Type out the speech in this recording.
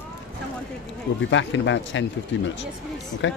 Come on, take the We'll be back in about 10-15 minutes. Yes, please. Okay?